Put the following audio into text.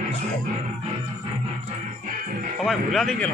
সবাই ভুলা দিয়ে গেল।